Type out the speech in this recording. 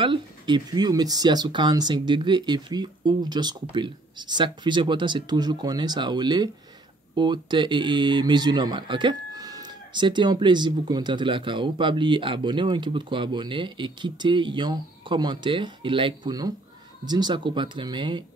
Epi ou met si a sou 45 degre, epi ou just koupe l. Sa k plis enpòtan se toujou konnen sa yo rele wotè e mezi nòmal, ok? Se te yon plezi pou ke mwen te antre lakay ou. Pa bliye abòne ou menm ki potko abòne e kite yon kòmantè e like pou nou. Di nou sa ke w pa t renmen.